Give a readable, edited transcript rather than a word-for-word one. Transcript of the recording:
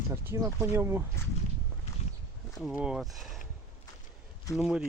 Картина по ньому. Вот. Номерів.